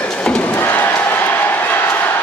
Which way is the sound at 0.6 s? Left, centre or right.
Left.